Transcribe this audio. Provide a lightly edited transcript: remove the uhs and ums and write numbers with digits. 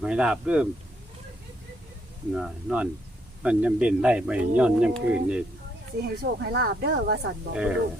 ให้ลาบเริ่ม น่ะนอน นอนยามเบ็นได้ บ่ได้นอนยามคืนนี่ สิให้โชคให้ลาภเด้อว่าซั่นบอก เออ คุณลุง